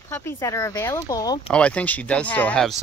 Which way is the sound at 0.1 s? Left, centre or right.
Centre.